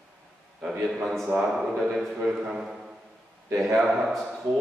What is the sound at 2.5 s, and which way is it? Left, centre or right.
Speech, centre.